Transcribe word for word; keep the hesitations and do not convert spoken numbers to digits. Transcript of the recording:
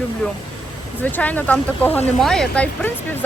Люблю. Звичайно, там такого немає. Та й в принципі.